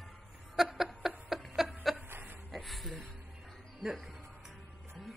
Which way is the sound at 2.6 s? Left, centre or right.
Centre.